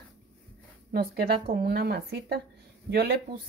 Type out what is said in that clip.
Nos queda como una masita. Yo le puse